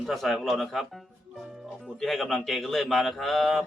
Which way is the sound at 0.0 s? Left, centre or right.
Centre.